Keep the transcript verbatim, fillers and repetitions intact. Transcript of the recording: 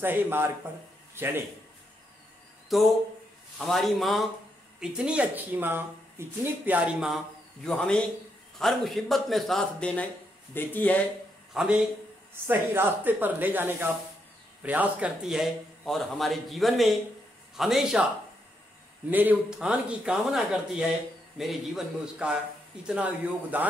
सही मार्ग पर चलें। तो हमारी माँ इतनी अच्छी माँ, इतनी प्यारी माँ, जो हमें हर मुसीबत में साथ देने देती है, हमें सही रास्ते पर ले जाने का प्रयास करती है और हमारे जीवन में हमेशा मेरे उत्थान की कामना करती है। मेरे जीवन में उसका इतना योगदान।